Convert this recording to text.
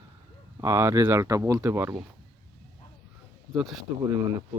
আর রেজাল্টটা বলতে পারবো। যথেষ্ট পরিমাণে ফুল।